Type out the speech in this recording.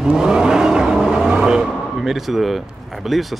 But we made it to the, I believe it's the